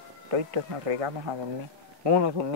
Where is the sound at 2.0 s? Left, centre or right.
Right.